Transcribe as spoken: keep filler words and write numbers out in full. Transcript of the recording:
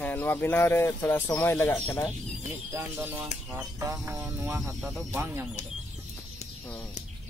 ᱦᱮᱸ, ᱱᱚᱣᱟ ᱵᱮᱱᱟᱣ ᱨᱮ ᱛᱷᱚᱲᱟ ᱥᱚᱢᱚᱭ ᱞᱟᱜᱟᱜ ᱠᱟᱱᱟ᱾ ᱢᱤᱫᱴᱟᱝ ᱫᱚ ᱱᱚᱣᱟ ᱦᱟᱨᱛᱟ ᱦᱚᱸ ᱱᱚᱣᱟ ᱦᱟᱨᱛᱟ ᱫᱚ ᱵᱟᱝ ᱧᱟᱢ ᱜᱚᱫᱚᱜᱼᱟ᱾ ᱦᱮᱸ᱾